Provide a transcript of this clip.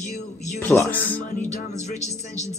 Plus.